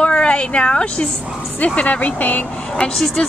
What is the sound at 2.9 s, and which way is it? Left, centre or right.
Speech, centre.